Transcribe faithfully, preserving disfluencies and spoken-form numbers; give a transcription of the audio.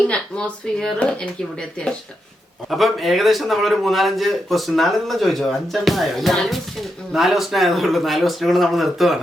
Atmosphere എനിക്ക് ഇവിടെ എത്തിയ ഇഷ്ടം. അപ്പം ഏകദേശം നമ്മളൊരു മൂന്നാലഞ്ച് ക്വസ്റ്റ്യൻ, നാലെണ്ണം ചോദിച്ചോ? അഞ്ചെണ്ണം ആയോ? ഇല്ല. നാല് question. ഉം. നാല് ക്വസ്റ്റ്യൻ ആയതുള്ളൂ. നാല് ക്വസ്റ്റ്യൻ കൊണ്ട് നമ്മൾ നിർത്തുവാണ്.